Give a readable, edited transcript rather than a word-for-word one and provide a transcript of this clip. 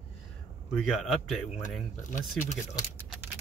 We got update winning, but let's see if we can.